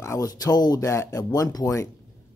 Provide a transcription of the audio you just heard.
I was told that at one point,